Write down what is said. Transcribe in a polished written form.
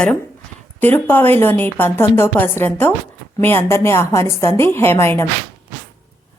తిరుప్పావైలోని 19వ పాసురంతో మీ అందరినీ ఆహ్వానిస్తోంది హేమాయణం.